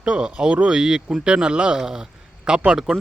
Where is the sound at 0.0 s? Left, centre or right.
Right.